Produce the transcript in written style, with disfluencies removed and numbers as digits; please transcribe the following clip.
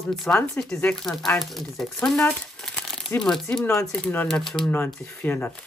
20, die 601 und die 600, 797, 995, 400.